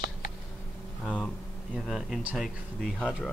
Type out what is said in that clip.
You have an intake for the hard drive.